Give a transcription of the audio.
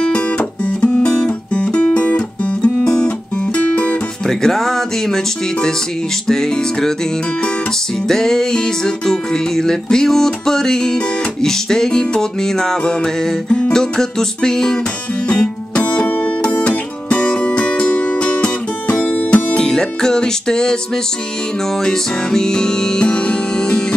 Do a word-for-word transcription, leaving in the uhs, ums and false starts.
В прегради мечтите си ще изградим, с идеи затухли, лепи от пари, и ще ги подминаваме, докато спим. И лепкави ще сме си, но и сами.